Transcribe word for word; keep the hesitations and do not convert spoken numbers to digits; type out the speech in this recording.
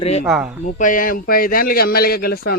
ఆ. ముప్పై ముప్పై ఐదేళ్ళకి ఎమ్మెల్యేగా గెలుస్తా.